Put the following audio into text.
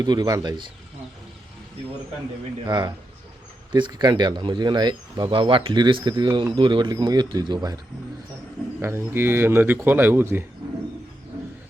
दोरी बांधायची. ती वर कांड्या बिंड्या. हा, तेच की कांड्याला म्हणजे नाही बाबा वाटली रिस्क, ती दोरी वाटली की मग येतोय तो बाहेर, कारण की नदी खोल आहे हो ती.